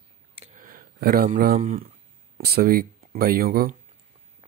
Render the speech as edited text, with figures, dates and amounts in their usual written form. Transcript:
राम राम सभी भाइयों को।